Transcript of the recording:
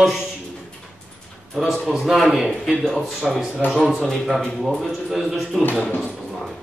Rozpoznanie, kiedy odstrzał jest rażąco nieprawidłowy, czy to jest dość trudne do rozpoznania?